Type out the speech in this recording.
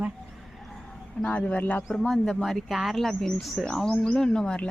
ஆனால் அது வரல. அப்புறமா இந்த மாதிரி கேரளா பீன்ஸு அவங்களும் இன்னும் வரல.